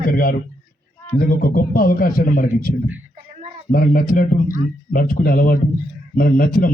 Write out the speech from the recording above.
గారు నిజంగా ఒక గొప్ప అవకాశాన్ని మనకి ఇచ్చిండు. మనకు నచ్చినట్టు నడుచుకునే అలవాటు, మనకు నచ్చిన.